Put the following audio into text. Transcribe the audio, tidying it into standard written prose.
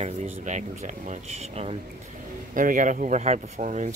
Haven't used the vacuums that much. Then we got a Hoover High Performance.